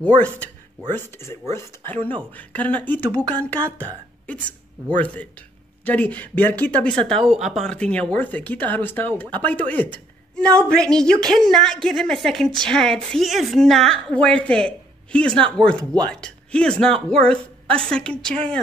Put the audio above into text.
Worth. Worth? Is it worth? I don't know. Karena itu bukan kata. It's worth it. Jadi, biar kita bisa tahu apa artinya worth it, kita harus tahu apa itu it. No, Brittany, you cannot give him a second chance. He is not worth it. He is not worth what? He is not worth a second chance.